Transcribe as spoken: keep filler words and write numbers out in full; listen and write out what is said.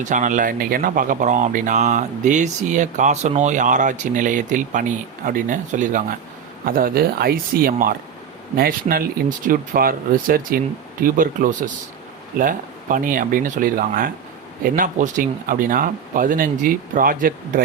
சேனலில் இன்றைக்கி என்ன பார்க்க போகிறோம் அப்படின்னா, தேசிய காசநோய் ஆராய்ச்சி நிலையத்தில் பணி அப்படின்னு சொல்லியிருக்காங்க. அதாவது I C M R, National Institute for Research in டியூபர்க்ளோசஸில் பணி அப்படின்னு சொல்லியிருக்காங்க. என்ன போஸ்டிங் அப்படின்னா, பதினஞ்சு ப்ராஜெக்ட்.